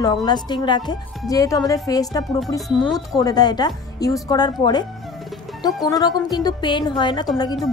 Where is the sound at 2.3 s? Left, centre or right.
Centre.